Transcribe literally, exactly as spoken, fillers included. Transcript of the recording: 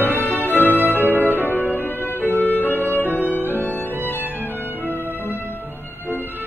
(no speech)